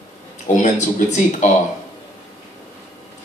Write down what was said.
Or mental critique are.